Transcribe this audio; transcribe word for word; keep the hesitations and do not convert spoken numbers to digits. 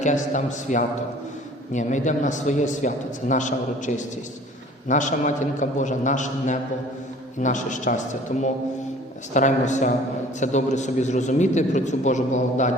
Якесь там свято. Ні, ми йдемо на своє свято, це наша урочистість, наша Матінка Божа, наше небо і наше щастя. Тому стараємося це добре собі зрозуміти про цю Божу благодать.